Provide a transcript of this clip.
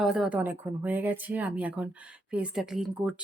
খাওয়া দাওয়া তো অনেকক্ষণ হয়ে গেছে। আমি এখন ফেসটা ক্লিন করছি।